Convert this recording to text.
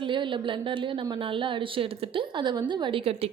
இல்லை பிளெண்டர்லேயோ நம்ம நல்லா அடித்து எடுத்துகிட்டு அதை வந்து வடிகட்டி.